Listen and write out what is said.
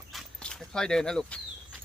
ค่อยๆเดินนะลูก